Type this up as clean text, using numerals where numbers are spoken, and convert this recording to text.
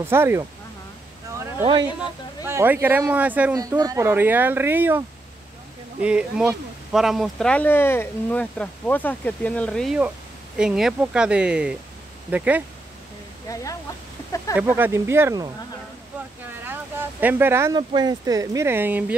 Rosario. Hoy queremos hacer un tour por la orilla del río y para mostrarle nuestras pozas que tiene el río en época de ¿qué? Que hay agua. Época de invierno. Porque verano, ¿qué va a hacer? En verano, pues, miren, en invierno.